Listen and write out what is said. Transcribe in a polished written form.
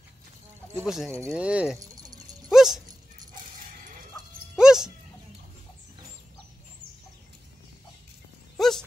Dipus ya, nggih. Pus. Pus. Pus.